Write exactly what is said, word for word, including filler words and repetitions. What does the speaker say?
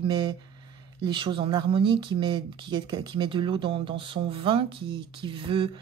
Met les choses en harmonie, qui met, qui, qui met de l'eau dans, dans son vin, qui, qui veut.